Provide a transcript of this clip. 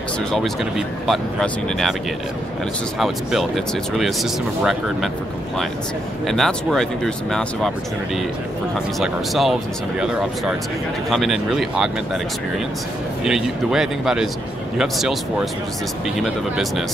There's always going to be button pressing to navigate it. And it's just how it's built. It's really a system of record meant for compliance. And that's where I think there's a massive opportunity for companies like ourselves and some of the other upstarts to come in and really augment that experience. You know, the way I think about it is you have Salesforce, which is this behemoth of a business.